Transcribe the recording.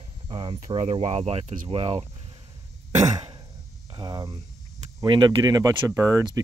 for other wildlife as well. We end up getting a bunch of birds.